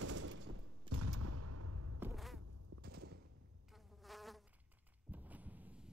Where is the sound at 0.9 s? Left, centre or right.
Right.